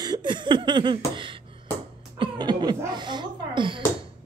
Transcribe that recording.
What was that? A little far over.